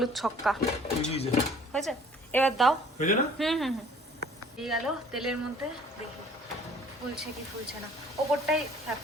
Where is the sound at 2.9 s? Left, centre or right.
Left.